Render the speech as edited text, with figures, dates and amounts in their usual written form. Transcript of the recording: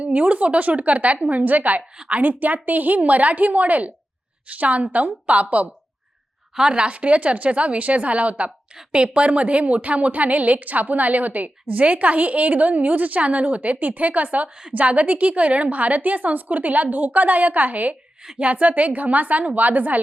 Nude photoshoot करतायत म्हणजे काय, आणि त्यात तेही मराठी मॉडेल. शांतम पापम. हा राष्ट्रीय चर्चेचा विषय झाला होता. पेपरमध्ये मोठ्या मोठ्याने लेख छापून आले होते. जे काही एक दोन न्यूज चॅनल होते तिथे कसं जागतिकीकरण भारतीय संस्कृतीला धोकादायक आहे ह्याचं ते घमासान वाद झाले.